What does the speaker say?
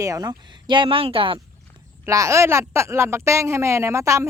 วเนาะยายมั่งกับ ละเอ้ยลัดบักแตงให้แม่หน่อยมาตำ